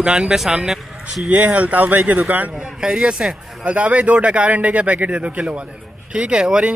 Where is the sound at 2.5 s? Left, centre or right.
Centre.